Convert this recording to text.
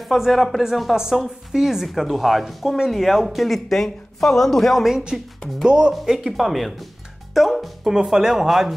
Fazer a apresentação física do rádio, como ele é, o que ele tem, falando realmente do equipamento. Então, como eu falei, é um rádio.